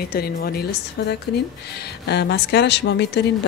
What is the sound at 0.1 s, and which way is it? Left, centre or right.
Speech, left.